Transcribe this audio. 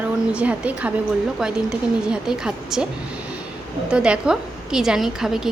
আর ও নিজে হাতেই খাবে বললো, কয়দিন থেকে নিজে হাতেই খাচ্ছে। তো দেখো কি জানি খাবে কি।